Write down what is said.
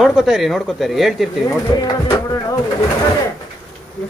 ನೋಡ್ಕೋತಾ ಇರಿ, ನೋಡ್ಕೋತಾ ಇರಿ, ಹೇಳ್ತಿರ್ತೀವಿ, ನೋಡ್ತಾ ಇರಿ.